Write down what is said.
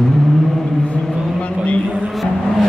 Pandino.